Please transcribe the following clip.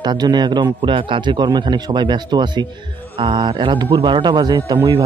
তার জন্য একদম পুরা কাজে কর্মে খানিক সবাই ব্যস্ত আছি। আর এলা দুপুর 12টা বাজে, তা মুই।